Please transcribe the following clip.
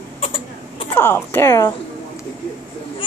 Oh, girl.